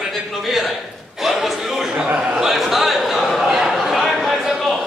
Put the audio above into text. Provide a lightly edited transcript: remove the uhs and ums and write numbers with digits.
Prediplomiraj, pol bo služba, pol štalta. Kaj pa je za to?